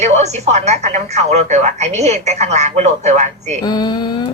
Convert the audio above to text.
โอ้สิฟ้อนนะคันมันเข้าโลดข่อยว่าให้มีเฮงแต่ข้างล่างไปโลดข่อยว่าจังซี่ อืม